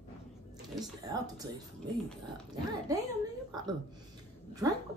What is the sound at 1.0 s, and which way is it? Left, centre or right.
Speech, centre.